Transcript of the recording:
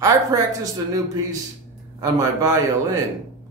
I practiced a new piece on my violin.